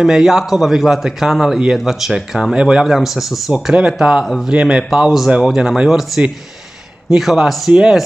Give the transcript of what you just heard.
Ime je Jakova, vi gledate kanal i jedva čekam. Evo, javljam se sa svog kreveta, vrijeme je pauze ovdje na Majorci. Njihova.